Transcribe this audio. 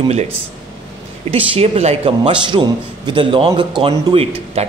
Accumulates. It is shaped like a mushroom with a long conduit that